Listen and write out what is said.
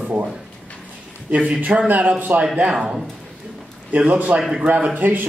If you turn that upside down, it looks like the gravitational